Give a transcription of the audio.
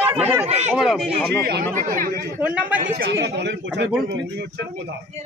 Phone number দিচ্ছি। আপনি বলুন।